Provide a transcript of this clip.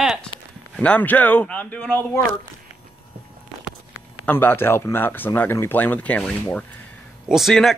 Matt. And I'm Joe. And I'm doing all the work. I'm about to help him out because I'm not going to be playing with the camera anymore. We'll see you next.